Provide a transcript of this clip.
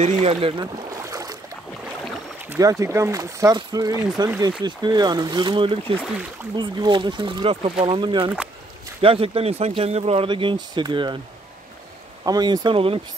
Derin yerlerine. Gerçekten sert su insanı gençleştiriyor yani. Vücudumu öyle bir kesti, buz gibi oldu. Şimdi biraz toparlandım yani. Gerçekten insan kendini buralarda genç hissediyor yani. Ama insanoğlunun pis.